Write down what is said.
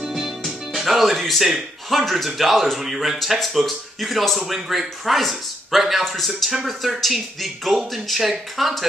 Not only do you save hundreds of dollars when you rent textbooks, you can also win great prizes. Right now through September 13th, the Golden Chegg Contest.